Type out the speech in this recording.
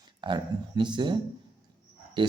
আর নিচে এ।